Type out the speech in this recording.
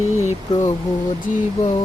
প্রভু জীবন।